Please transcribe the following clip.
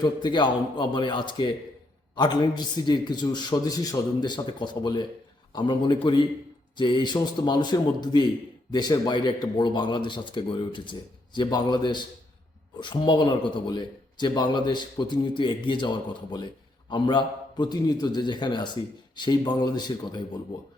থেকে মানে আজকে আটলান্টিক সিটির কিছু স্বদেশি স্বজনদের সাথে কথা বলে আমরা মনে করি যে এই সমস্ত মানুষের মধ্য দিয়েই দেশের বাইরে একটা বড় বাংলাদেশ আজকে গড়ে উঠেছে, যে বাংলাদেশ সম্ভাবনার কথা বলে, যে বাংলাদেশ প্রতিনিয়ত এগিয়ে যাওয়ার কথা বলে। আমরা প্রতিনিয়ত যে যেখানে আছি সেই বাংলাদেশের কথাই বলবো।